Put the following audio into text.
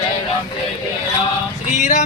Sriram.